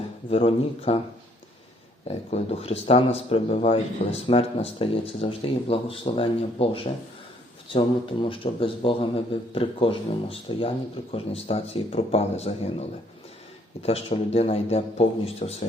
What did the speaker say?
Вероніка, коли до Христа нас прибивають, коли смерть настає, це завжди є благословення Боже в цьому, тому що без Бога ми би при кожному стоянні, при кожній стації пропали, загинули. І те, що людина йде повністю в своє